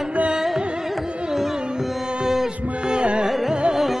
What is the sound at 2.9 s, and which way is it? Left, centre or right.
Music, right.